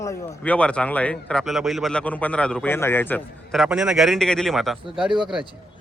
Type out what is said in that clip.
व्यवहार चांगला आहे. तर आपल्याला बैल बदला करून 15,000 रुपये यांना द्यायचं. तर आपण यांना गॅरंटी काय दिली मग आता? गाडी वकराची.